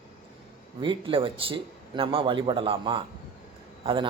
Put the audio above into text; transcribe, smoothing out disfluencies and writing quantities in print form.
வீட்டில் வச்சு நம்ம வழிபடலாமா? அதனால்.